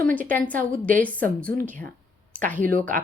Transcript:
म्हणजे त्यांचा उद्देश समजून घ्या. काही लोक.